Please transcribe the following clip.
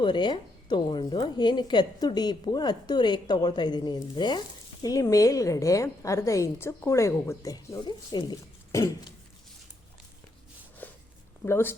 10.5 ತೊಗೊಂಡು, ಏನಕ್ಕೆ 10 ಡೀಪು 10.5 ಹೇಗೆ ತೊಗೊಳ್ತಾ ಇದ್ದೀನಿ ಅಂದರೆ, ಇಲ್ಲಿ ಮೇಲ್ಗಡೆ ಅರ್ಧ ಇಂಚು ಕೂಳೆಗೆ ಹೋಗುತ್ತೆ ನೋಡಿ. ಇಲ್ಲಿ ಬ್ಲೌಸ್.